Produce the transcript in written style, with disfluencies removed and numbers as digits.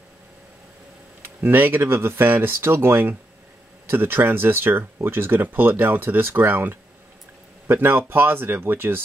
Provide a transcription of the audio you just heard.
Negative of the fan is still going to the transistor, which is going to pull it down to this ground. But now positive, which is